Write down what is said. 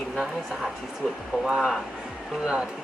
หน้าให้สะอาดที่สุด เพราะว่าเพื่อที่